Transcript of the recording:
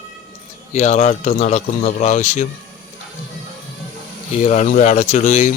ഈ ആറാട്ട് നടക്കുന്ന പ്രാവശ്യം ഈ റൺവേ അടച്ചിടുകയും.